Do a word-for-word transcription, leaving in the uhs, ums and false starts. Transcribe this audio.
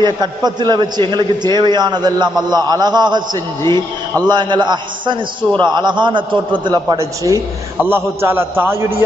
கற்பத்தில் வச்சு எங்களுக்கு தேவையானதெல்லாம் அல்லாஹ் அழகாக செஞ்சு, அல்லாஹ் எங்களை அஹ்சன் சூரா அழகான தோற்றத்தில் படைச்சு, அல்லாஹு தாலா தாயுடைய.